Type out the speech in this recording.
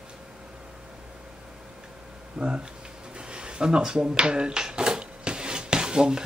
There. And that's one page. One